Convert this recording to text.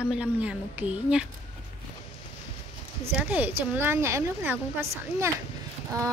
35.000 một ký nha. Giá thể trồng lan nhà em lúc nào cũng có sẵn nha.